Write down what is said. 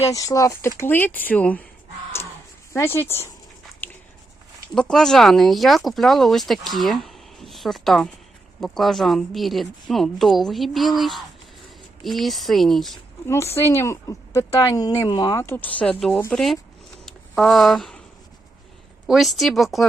Я йшла в теплицю. Значить, баклажани. Я купляла ось такі сорта. Баклажан білі, ну, довгий білий і синій. Ну, синім питань нема, тут все добре. А ось ці баклажани.